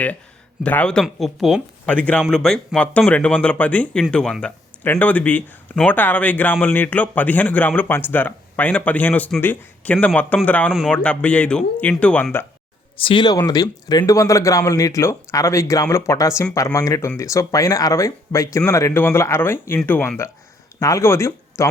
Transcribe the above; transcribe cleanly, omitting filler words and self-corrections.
ద్రావితం ఉప్పు 10 గ్రాములు బై మొత్తం 210 ఇంటూ 100. రెండవది బి, 160 గ్రాముల నీటిలో 15 గ్రాములు పంచదార, పైన 15 వస్తుంది, కింద మొత్తం ద్రావణం 175 ఇంటూ 100. సిలో ఉన్నది 200 గ్రాముల నీటిలో 60 గ్రాముల పొటాషియం పర్మాంగనేట్ ఉంది. సో పైన 60 బై కిందన 260 ఇంటూ 100. నాలుగవది.